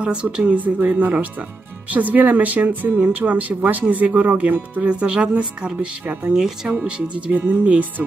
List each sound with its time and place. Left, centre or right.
0.0 s speech: right
4.8 s speech: right
7.3 s speech: right